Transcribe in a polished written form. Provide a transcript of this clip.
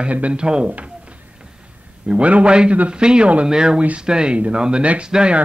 I had been told. We went away to the field, and there we stayed. And on the next day, our